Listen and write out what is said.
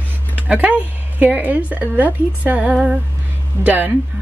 Okay, here is the pizza done.